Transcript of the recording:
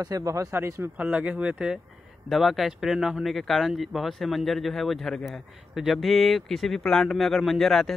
से बहुत सारे इसमें फल लगे हुए थे, दवा का स्प्रे न होने के कारण बहुत से मंजरी जो है वो झड़ गए हैं। तो जब भी किसी भी प्लांट में अगर मंजरी आते हैं।